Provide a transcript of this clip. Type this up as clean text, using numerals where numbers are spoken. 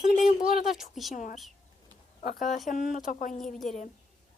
Benim bu arada çok işim var. Arkadaşlarımla top oynayabilirim.